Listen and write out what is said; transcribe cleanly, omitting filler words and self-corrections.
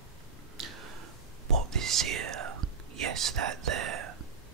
What this here? Yes, that there.